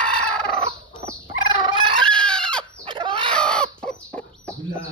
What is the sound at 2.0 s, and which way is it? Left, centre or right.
Chicken, centre.